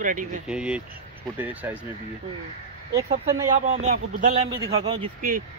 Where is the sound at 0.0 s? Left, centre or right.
Right.